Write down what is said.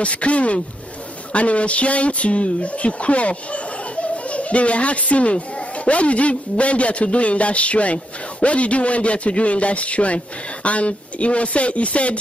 Was screaming and he was trying to crawl. They were asking him, "What did you went there to do in that shrine? What did you went there to do in that shrine?" And he said.